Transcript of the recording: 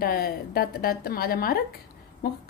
ዳጥ ዳጥም አለማድረግ።